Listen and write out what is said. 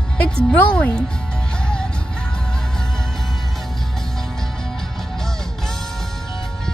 It's blowing.